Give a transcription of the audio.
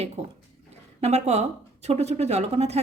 লেখো। নাম্বার ক, ছোট ছোট জলকণা থাকে।